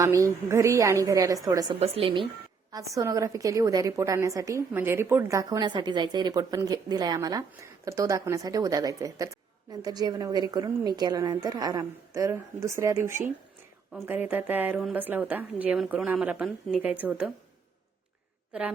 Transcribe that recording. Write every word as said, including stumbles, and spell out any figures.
आम्ही घरी आणि घरी आल्यास थोडंसं बसले मी. आज सोनोग्राफी केली, उद्या रिपोर्ट आणण्यासाठी, म्हणजे रिपोर्ट दाखवण्यासाठी जायचं आहे. रिपोर्ट पण घे दिलाय आम्हाला, तर तो दाखवण्यासाठी उद्या जायचं आहे. तर नंतर जेवण वगैरे करून मी केल्यानंतर आराम. तर दुसऱ्या दिवशी ओंकार इथं तयार होऊन बसला होता. जेवण करून आम्हाला पण निघायचं होतं. तर आम्ही.